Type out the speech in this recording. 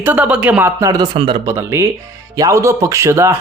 ಹಿತದ ಬಗ್ಗೆ ಮಾತನಾಡಿದ ಸಂದರ್ಭದಲ್ಲಿ ಯಾವುದೋ ಪಕ್ಷದ